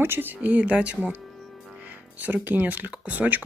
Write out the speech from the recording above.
Мучить и дать ему с руки несколько кусочков.